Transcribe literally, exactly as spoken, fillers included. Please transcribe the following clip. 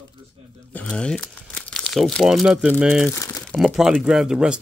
All right. So far, nothing, man. I'm gonna probably grab the rest.